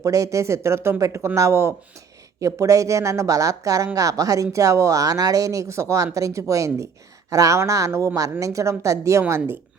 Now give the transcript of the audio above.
ఎప్పుడైతే శత్రుత్వం పెట్టుకున్నావో, ఎప్పుడైతే నన్ను బలాత్కారంగా అపహరించావో ఆనాడే నీకు సుఖం అంతరించిపోయింది. రావణ, నువ్వు మరణించడం తథ్యం అంది.